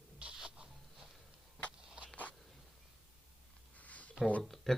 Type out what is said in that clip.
Вот.